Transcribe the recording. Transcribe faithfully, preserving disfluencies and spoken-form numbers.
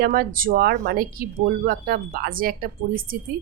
আমার জ্বর, মানে কি বলবো, একটা বাজে একটা পরিস্থিতি।